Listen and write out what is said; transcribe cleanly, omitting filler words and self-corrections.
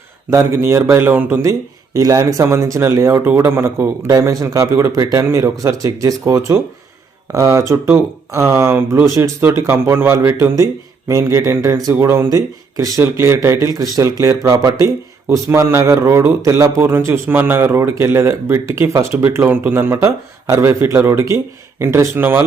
దానికి నియర్ బైలో ఉంటుంది. ఈ ల్యాండ్కి సంబంధించిన లేఅవుట్ కూడా మనకు డైమెన్షన్ కాపీ కూడా పెట్టాను, మీరు ఒకసారి చెక్ చేసుకోవచ్చు. చుట్టూ బ్లూ షీట్స్ తోటి కాంపౌండ్ వాల్ పెట్టి ఉంది. Main gate entrance కూడా ఉంది. Crystal clear title, crystal clear property. Osman Nagar road, Tellapur నుంచి ఉస్మాన్ నగర్ రోడ్డుకి వెళ్ళే బిట్కి ఫస్ట్ బిట్లో ఉంటుందన్నమాట. 60 ఫీట్ల రోడ్డుకి. ఇంట్రెస్ట్ ఉన్న వాళ్ళు.